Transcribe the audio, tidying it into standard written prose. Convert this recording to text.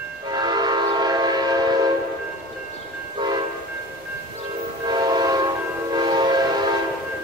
(no speech)